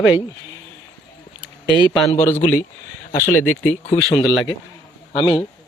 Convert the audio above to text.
এই পান বরজগুলি আসলে দেখতে খুবই সুন্দর লাগে। আমি।